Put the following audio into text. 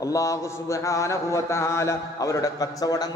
അല്ലാഹു സുബ്ഹാനഹു വ തആല അവരുടെ കച്ചവടങ്ങൾ.